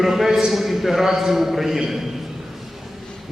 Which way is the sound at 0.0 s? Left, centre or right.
Centre.